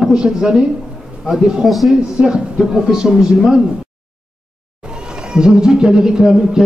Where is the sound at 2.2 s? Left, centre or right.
Centre.